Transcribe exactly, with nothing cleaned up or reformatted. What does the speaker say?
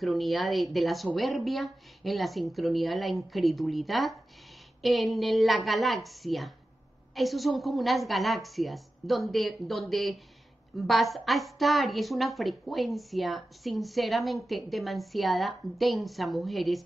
De, de la soberbia, en la sincronía de la incredulidad, en la galaxia. Esos son como unas galaxias donde, donde vas a estar y es una frecuencia sinceramente demasiada densa, mujeres.